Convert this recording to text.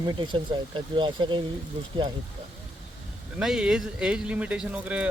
Limitations आहेत का किंवा अशा काही गोष्टी आहेत का? नाही, एज लिमिटेशन वगैरे.